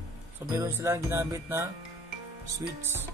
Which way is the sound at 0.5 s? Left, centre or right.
Centre.